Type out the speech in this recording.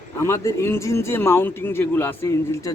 আমাদের ইঞ্জিন যে মাউন্টিং যেগুলো আছে, ইঞ্জিনটা।